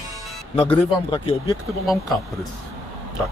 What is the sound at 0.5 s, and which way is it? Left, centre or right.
Speech, left.